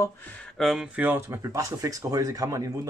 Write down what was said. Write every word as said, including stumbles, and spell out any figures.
Ähm, für zum Beispiel Bassreflexgehäuse kann man ihn wunderbar.